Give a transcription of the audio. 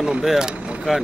Mbeya mwakani.